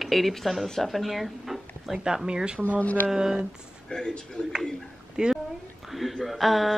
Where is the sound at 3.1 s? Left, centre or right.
Centre.